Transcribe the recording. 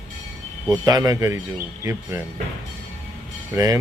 પોતાના કરી જવું એ પ્રેમ. પ્રેમ.